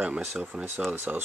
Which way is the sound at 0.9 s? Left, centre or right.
Right.